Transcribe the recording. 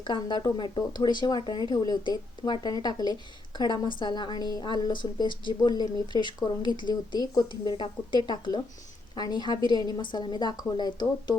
कांदा, टोमॅटो, थोडेसे वाटाणे ठेवले होते, वाटाणे टाकले. खडा मसाला आणि आलं लसूण पेस्ट जी बोलले मी फ्रेश करून घेतली होती, कोथिंबीर टाकून ते टाकलं. आणि हा बिर्याणी मसाला मी दाखवला आहे तो. तो.